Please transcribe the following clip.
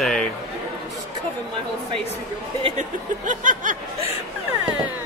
Just cover my whole face with your beard.